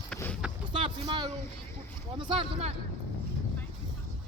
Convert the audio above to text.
Остап, знімай руку. О, Назар, до мене.